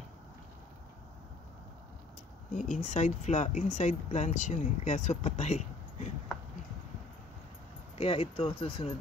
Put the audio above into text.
Yung inside plants yun eh. Kaya so patay. Kaya ito susunod.